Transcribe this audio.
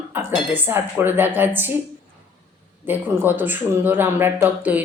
আপনাদের সার্ভ করে দেখাচ্ছি। দেখুন কত সুন্দর আমড়ার টক তৈরি।